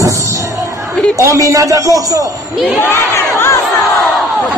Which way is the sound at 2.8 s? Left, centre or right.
Left.